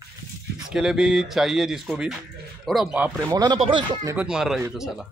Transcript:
इसके लिए भी चाहिए जिसको भी। और बाप रे मौलाना पकड़ो इसको, मेरे को मार रहा है ये तो साला।